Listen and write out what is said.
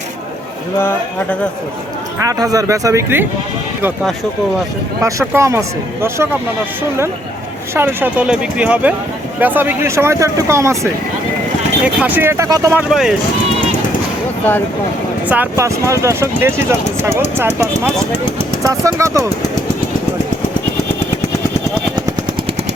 জোড়া 8,000। 8,000। বেচা বিক্রি কত? 500 কম আছে। 500 কম আছে। দর্শক, আপনারা শুনলেন, 7.5 হলে বিক্রি হবে। বেচা বিক্রির সময় তো একটু কম আছে। এই খাসি এটা কত মাস বয়স? 4-5 মাস। 4-5 মাস। দর্শক, দেশি জাতের ছাগল, 4-5 মাস। চাচ্ছেন কত?